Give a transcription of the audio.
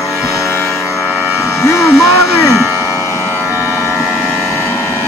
Give her money!